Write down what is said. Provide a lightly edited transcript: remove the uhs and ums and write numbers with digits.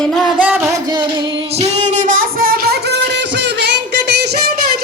Nada భజరే. Srinivasa భజోరే Shri Venkatesha.